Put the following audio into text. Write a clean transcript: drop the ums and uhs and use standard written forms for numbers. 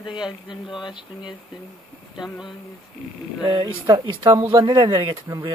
Gezdim, dolaştım, gezdim. İstanbul'u gezdim. İstanbul'dan neler neler getirdin buraya?